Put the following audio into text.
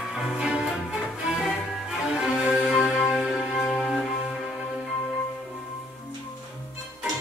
(no speech)